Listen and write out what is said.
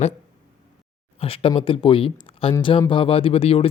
അഷ്ടമത്തിൽ പോയി അഞ്ചാം ഭാവാധിപതിയോട്.